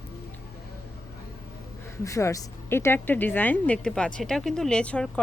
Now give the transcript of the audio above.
Viewers, এটা একটা design দেখতে পাচ্ছি, এটাও কিন্তু লেস ওয়ার্ক।